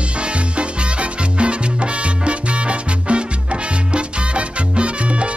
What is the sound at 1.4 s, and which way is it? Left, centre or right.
Salsa music, right.